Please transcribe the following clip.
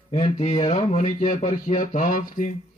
Εν τη Ιερά Μονή και Επαρχία ταύτη,